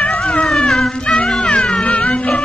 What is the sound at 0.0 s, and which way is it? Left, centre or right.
Cat, left.